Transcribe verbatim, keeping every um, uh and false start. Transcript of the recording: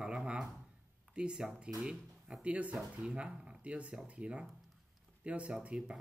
好了哈，第小题啊，第二小题哈，啊，第二小题啦，第二小题把。